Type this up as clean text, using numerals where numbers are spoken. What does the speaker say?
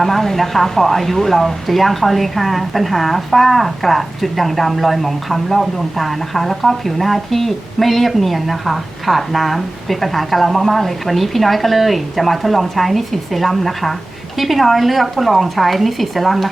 มากเลยนะคะ พออายุเราจะย่างเข้าเลข5ปัญหาฝ้ากระจุดด่างดำรอยหมองคล้ำรอบดวงตานะคะ แล้วก็ผิวหน้าที่ไม่เรียบเนียนนะคะ ขาดน้ำเป็นปัญหากับเรามากๆเลย วันนี้พี่น้อยก็เลยจะมาทดลองใช้นิสิตเซรั่มนะคะ ที่พี่น้อยเลือกทดลองใช้นิสิตเซรั่มนะคะ